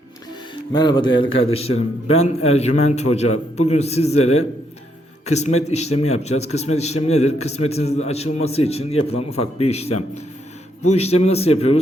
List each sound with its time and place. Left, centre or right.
0.7 s speech: centre
1.3 s speech: left
2.2 s a man's voice: left
5.2 s a man's voice: left